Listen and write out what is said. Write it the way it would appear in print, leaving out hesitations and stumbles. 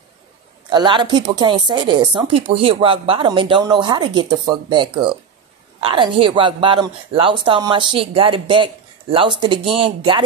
A lot of people can't say that. Some people hit rock bottom and don't know how to get the fuck back up. I done hit rock bottom, lost all my shit, got it back, lost it again, got